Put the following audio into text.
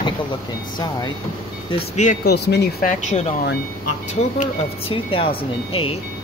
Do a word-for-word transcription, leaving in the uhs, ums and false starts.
Take a look inside. This vehicle is manufactured on October of two thousand eight.